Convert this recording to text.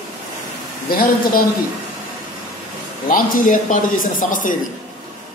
విహరించడానికి లాంచీలు ఏర్పాటు చేసిన సంస్థ ఇది.